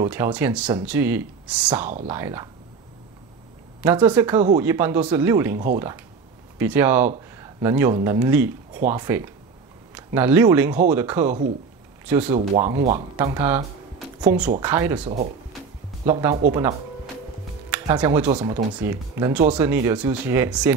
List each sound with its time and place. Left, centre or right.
0.0 s speech: centre
3.8 s speech: centre
6.6 s speech: centre
12.4 s speech: right
14.3 s speech: right
14.6 s speech: centre
16.1 s speech: centre
16.5 s music: centre
17.6 s speech: centre